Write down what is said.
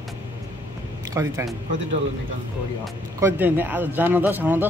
कति चाहिन्छ? कति डलर निकाल्नु पर्यो? कति चाहिन्छ? आज जान 10 आउन 10।